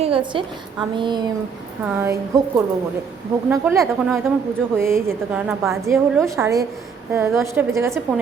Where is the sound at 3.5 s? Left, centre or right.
Centre.